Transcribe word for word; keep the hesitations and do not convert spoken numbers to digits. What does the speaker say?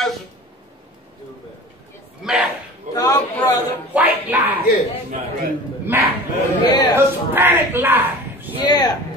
Matter. Talk, brother. White lives Yeah. Matter. Yeah. Hispanic lives Yeah.